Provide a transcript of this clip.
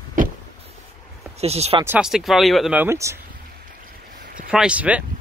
This is fantastic value at the moment. The price of it